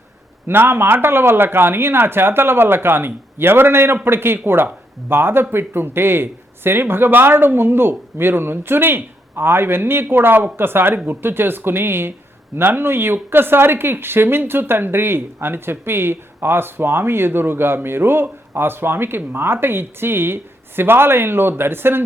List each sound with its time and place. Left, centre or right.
0.4 s speech: right